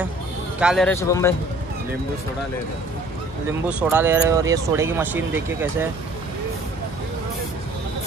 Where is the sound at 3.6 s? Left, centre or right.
Centre.